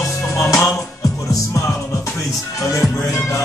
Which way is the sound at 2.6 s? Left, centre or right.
Left.